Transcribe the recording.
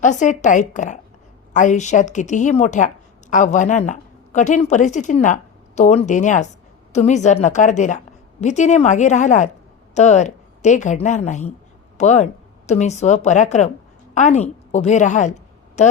असे टाईप करा. आयुष्यात कितीही मोठ्या आव्हानांना, कठीण परिस्थितींना तोंड देण्यास तुम्ही जर नकार दिला, भीतीने मागे राहिलात तर ते घडणार नाही. पण तुम्ही स्वपराक्रम आणि उभे राहाल. तर.